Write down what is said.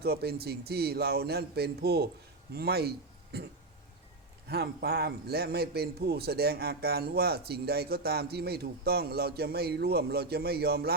ก็เป็นสิ่งที่เรานั้นเป็นผู้ไม่ ห้ามปรามและไม่เป็นผู้แสดงอาการว่าสิ่งใดก็ตามที่ไม่ถูกต้องเราจะไม่ร่วมเราจะไม่ยอมรับ